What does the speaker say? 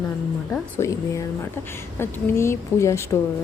అనమాట. సో ఇవే అనమాట మినీ పూజా స్టోర్.